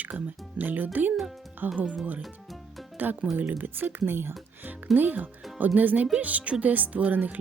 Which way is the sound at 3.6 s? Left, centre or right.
Right.